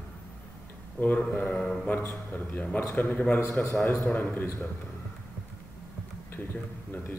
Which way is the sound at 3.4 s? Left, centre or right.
Left.